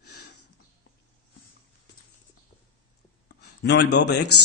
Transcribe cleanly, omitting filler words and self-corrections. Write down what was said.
نوع البوابة X.